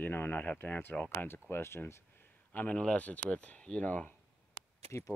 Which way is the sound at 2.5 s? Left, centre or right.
Left.